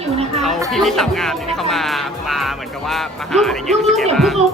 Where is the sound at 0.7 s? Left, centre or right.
Centre.